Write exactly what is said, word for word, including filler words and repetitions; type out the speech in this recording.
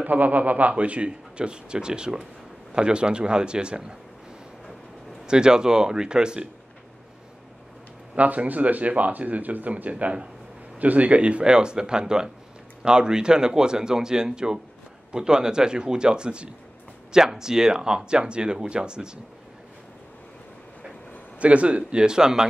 啪啪啪啪啪回去就就结束了，它就算出它的阶乘了。这叫做 recursive。那程式的写法其实就是这么简单，就是一个 if else 的判断，然后 return 的过程中间就不断的再去呼叫自己，降阶了哈，降阶的呼叫自己。这个是也算蛮。